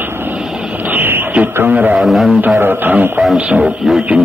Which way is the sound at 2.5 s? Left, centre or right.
Right.